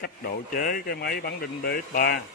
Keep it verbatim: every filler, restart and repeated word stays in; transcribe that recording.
Cách độ chế cái máy bắn đinh bê ích ba.